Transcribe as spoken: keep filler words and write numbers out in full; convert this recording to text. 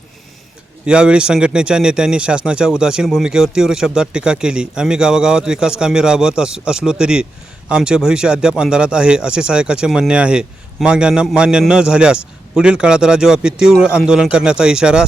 यावेळी संघटनेच्या नेत्यांनी शासनाच्या उदासीन भूमिकेवर तीव्र शब्दात टीका केली. आम्ही गावागावात विकास कामे राबवत अस असलो तरी आमचे भविष्य अद्याप अंधारात आहे, असे सहाय्यकाचे म्हणणे आहे. मागण्यांना मान्य न झाल्यास पुढील काळात राज्यव्यापी तीव्र आंदोलन करण्याचा इशारा.